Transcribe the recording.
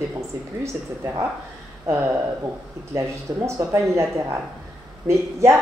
Dépenser plus, etc. Bon, et que l'ajustement ne soit pas unilatéral. Mais il y a